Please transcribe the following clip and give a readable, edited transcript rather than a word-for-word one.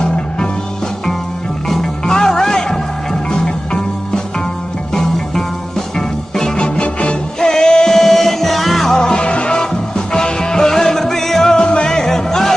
All right. Hey now, let me be your man.